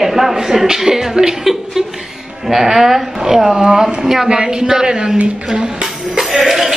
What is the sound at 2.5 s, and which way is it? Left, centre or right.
A man's voice, centre.